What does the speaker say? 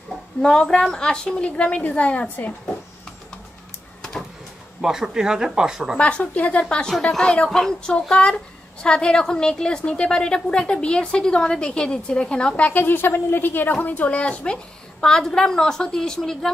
9 গ্রাম 80 মিলিগ্রামের design আছে। 62,500 টাকা। 62,500 টাকা। এরকম চোকার সাথে এরকম নেকলেস নিতে পারো। এটা পুরো একটা বিয়ের সেটই তোমাদের দেখিয়ে দিচ্ছি, দেখে নাও। প্যাকেজ হিসাবে নিলে ঠিক এরকমই চলে আসবে। 5 গ্রাম 930 মিলিগ্রাম।